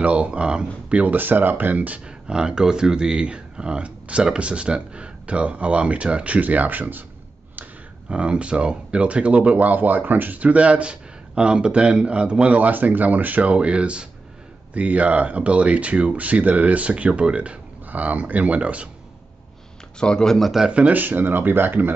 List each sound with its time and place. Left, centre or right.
0.0 s speech: right
2.0 s speech: centre; by 7.1 s right
8.1 s speech: right
17.8 s speech: right
20.0 s speech: centre
20.7 s speech: right
21.0 s speech: right